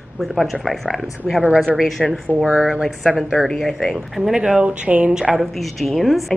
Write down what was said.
with a bunch of my friends. We have a reservation for like 7:30, I think. I'm gonna go change out of these jeans and